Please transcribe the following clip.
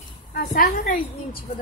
Sanga nyichi.